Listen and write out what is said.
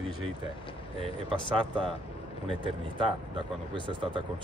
Dicevi te, è passata un'eternità da quando questa è stata concepita.